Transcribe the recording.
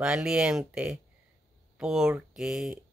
Valiente, porque